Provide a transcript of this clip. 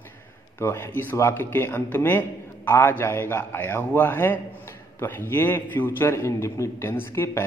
तो इस वाक्य के अंत में आ जाएगा आया हुआ है, तो ये future indefinite tense के।